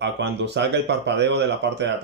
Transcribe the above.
A cuando salga el parpadeo de la parte de atrás.